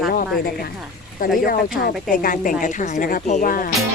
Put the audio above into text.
รอบเลยนะคะ ตอนนี้เราชอบในการแต่งกระถางนะคะ เพราะว่า